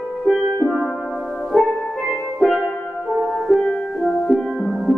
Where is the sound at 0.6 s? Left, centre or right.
Centre.